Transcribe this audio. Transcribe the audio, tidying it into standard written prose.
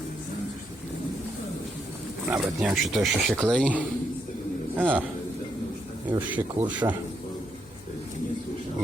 Nawet nie wiem, czy to jeszcze się klei. A, już się kurczę.